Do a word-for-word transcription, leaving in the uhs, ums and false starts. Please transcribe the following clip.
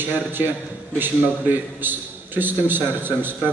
Miłosierdzie, byśmy mogli z czystym sercem sprawować.